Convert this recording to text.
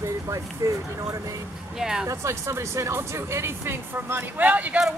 By food, you know what I mean? Yeah. That's like somebody saying, I'll do anything for money. Well, you gotta